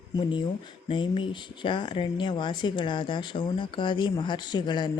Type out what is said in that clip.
ಮುನಿಯು ನೈಮಿಷಾರಣ್ಯವಾಸಿಗಳಾದ ಶೌನಕಾದಿ ಮಹರ್ಷಿಗಳನ್ನು.